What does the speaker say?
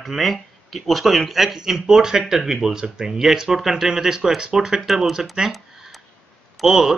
में कि उसको एक इंपोर्ट फैक्टर भी बोल सकते हैं, ये एक्सपोर्ट कंट्री में तो इसको एक्सपोर्ट फैक्टर बोल सकते हैं। और।